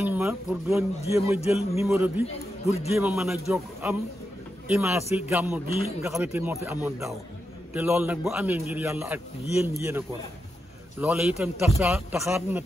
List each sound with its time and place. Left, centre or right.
0.0 s speech: centre
2.6 s a man's voice: centre
2.9 s speech: centre